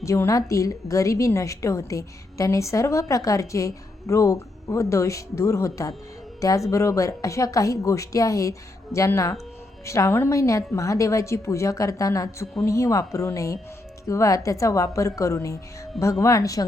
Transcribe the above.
जीवनातील गरिबी नष्ट होते. त्याने सर्व प्रकारचे रोग व दोष दूर होतात. त्याचबरोबर अशा काही गोष्टी आहेत ज्यांना श्रावण महिन्यात महादेवाची पूजा करताना चुकूनही वापरू नये किंवा त्याचा वापर करू नये. भगवान.